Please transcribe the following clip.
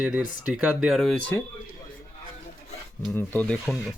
এদের স্টিকার দেওয়া রয়েছে। তো দেখুন।